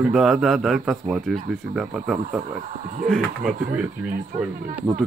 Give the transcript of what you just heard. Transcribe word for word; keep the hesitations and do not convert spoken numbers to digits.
Да, да, да, посмотришь на себя потом, давай. Я не смотрю, этими не пользуюсь. Ну, ты.